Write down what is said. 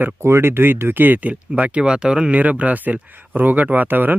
तर कोरडी धुई धुके येतील. बाकी वातावरण निरभ्र असेल, रोगट वातावरण.